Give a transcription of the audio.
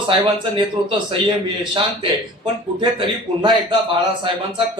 साहेबांचं नेतृत्व संयमी आहे, शांत आहे, पण कुठेतरी पुन्हा एकदा बाळासाहेबांचा.